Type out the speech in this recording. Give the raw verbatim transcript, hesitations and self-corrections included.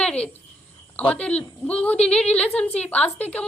Marriage, আমাদের বহুদিনের relationship, আজ থেকে।